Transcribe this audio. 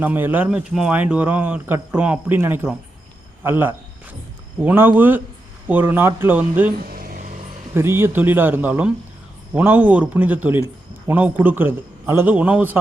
நம்ம எல்லாருமே சும்மா வாங்கிட்டு வரோம், கட்டுறோம் அப்படின்னு நினைக்கிறோம். அல்ல, உணவு ஒரு நாட்டில் வந்து பெரிய தொழிலாக இருந்தாலும் உணவு ஒரு புனித தொழில். உணவு கொடுக்கறது அல்லது உணவு.